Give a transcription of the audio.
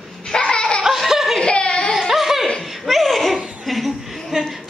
Hey,